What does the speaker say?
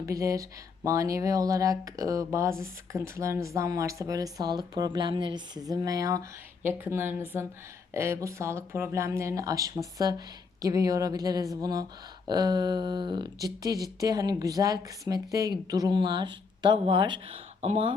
Olabilir. Manevi olarak bazı sıkıntılarınızdan varsa böyle sağlık problemleri sizin veya yakınlarınızın bu sağlık problemlerini aşması gibi yorabiliriz bunu. Ciddi ciddi hani güzel kısmetli durumlar da var ama.